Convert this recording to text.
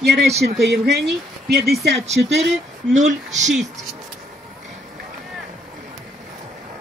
Ярещенко Євгеній, 54,06.